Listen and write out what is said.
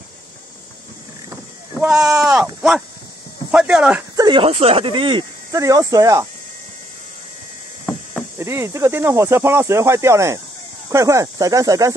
哇哇，坏掉了！这里有水啊，弟弟，这里有水啊！弟弟，这个电动火车碰到水会坏掉呢，快快甩干甩干。